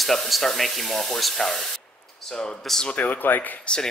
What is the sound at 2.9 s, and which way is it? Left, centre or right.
Speech, left.